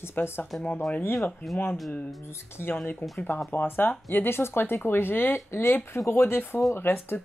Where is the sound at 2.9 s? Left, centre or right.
Left.